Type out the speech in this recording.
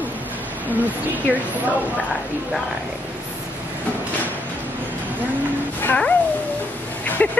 I missed it here so bad, you guys. Hi.